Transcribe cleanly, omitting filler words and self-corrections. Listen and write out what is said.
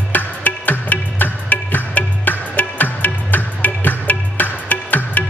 (no speech)